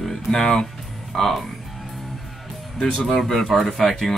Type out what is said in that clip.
Now, there's a little bit of artifacting.